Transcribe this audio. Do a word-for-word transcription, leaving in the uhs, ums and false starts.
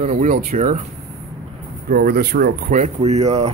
In a wheelchair. Go over this real quick. We uh,